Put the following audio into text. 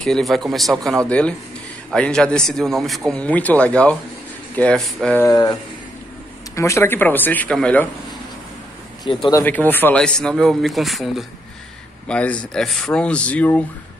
Que ele vai começar o canal dele. A gente já decidiu o nome, ficou muito legal. Que é, vou mostrar aqui pra vocês, fica melhor. Que toda vez que eu vou falar esse nome eu me confundo. Mas é From Zero.